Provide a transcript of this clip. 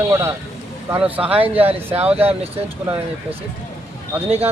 కూడా తాను సహాయం చేయాలి, సేవ చేయాలని నిశ్చయించుకున్నానని చెప్పేసి రజనీకాంత్.